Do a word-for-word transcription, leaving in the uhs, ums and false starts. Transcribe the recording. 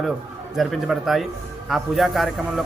జరిపించబడతాయి. ఆ పూజా కార్యక్రమంలో.